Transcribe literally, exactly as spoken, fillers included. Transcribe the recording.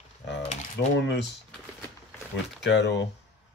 I'm doing this with kettle.